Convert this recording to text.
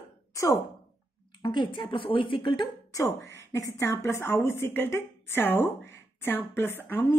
cho. Okay, cha plus o is equal to cho. Next, cha plus au is equal to chau. Cha plus am.